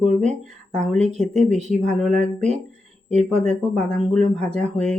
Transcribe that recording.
করবে, তাহলে খেতে বেশি ভালো লাগবে। এরপর দেখো বাদামগুলো ভাজা হয়ে।